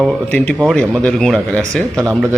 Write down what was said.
তিনটি পাওয়ারই আমাদের গুণ আকারে আছে। তাহলে আমরা